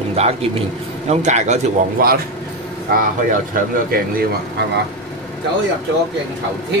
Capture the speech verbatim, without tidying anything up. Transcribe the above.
同大家見面。咁隔離嗰條黃花咧，啊，佢又搶咗鏡添啊，係嘛？走入咗鏡頭添。